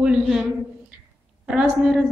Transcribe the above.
Используем разные.